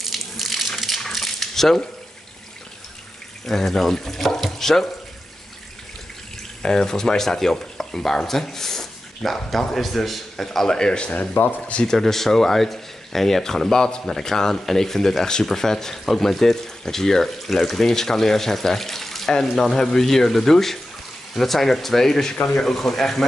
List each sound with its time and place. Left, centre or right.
0.0 s a sound: centre
3.4 s speech: centre
6.6 s speech: centre
11.1 s speech: left
11.7 s speech: centre